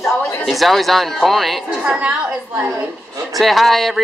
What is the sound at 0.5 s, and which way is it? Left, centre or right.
Speech, centre.